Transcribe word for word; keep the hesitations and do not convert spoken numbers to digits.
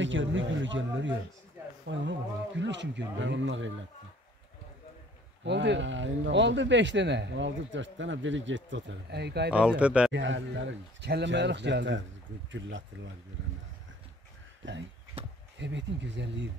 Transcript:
Görünür, güllü görünür ya. Ay ona bak, güllü kim görünür? Ben onlar elədi. Oldu, Ha, indi oldu beş tane. Oldu dört tane, biri getdi o tarafa. Ey, qayıdacaq. Altı da Əlləri Kəlləməyarıq gəldi. Güllatırlar görənə. Ay, təbiətin gözəlliyi.